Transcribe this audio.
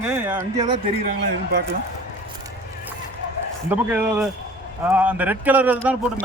அங்கே ஏதாவது தெரியுறாங்களா எதுவும் பார்க்கலாம். இந்த பக்கம் ஏதாவது அந்த ரெட் கலர் தான் போட்டு.